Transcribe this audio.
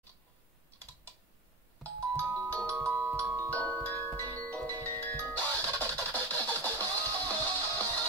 (no speech)